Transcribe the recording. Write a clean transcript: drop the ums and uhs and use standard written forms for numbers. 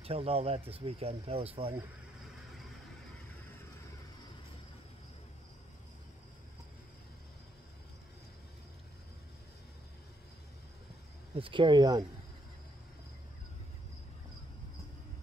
Tilled all that this weekend. That was fun. Let's carry on.